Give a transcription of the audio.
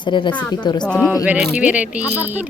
ಸರಿ ರೆಸಿಪಿ ತೋರಿಸ್ತೀನಿ. Variety variety.